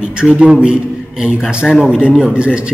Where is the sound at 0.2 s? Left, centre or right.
Centre.